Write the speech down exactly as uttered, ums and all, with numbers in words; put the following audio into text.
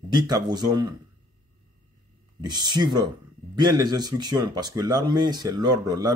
Dites à vos hommes de suivre bien les instructions parce que l'armée, c'est l'ordre.